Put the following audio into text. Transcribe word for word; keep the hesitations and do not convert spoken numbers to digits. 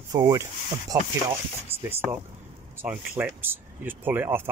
Forward and pop it off. It's this look, it's on clips. You just pull it off.